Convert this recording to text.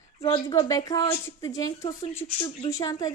Rodrigo Becao çıktı. Cenk Tosun çıktı. Dušan.